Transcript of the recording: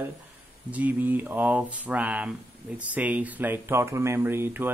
GB of RAM. It says like total memory 12